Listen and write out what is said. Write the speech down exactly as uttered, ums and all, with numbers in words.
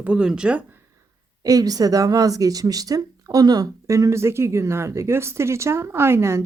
Bulunca elbiseden vazgeçmiştim. Onu önümüzdeki günlerde göstereceğim. Aynen.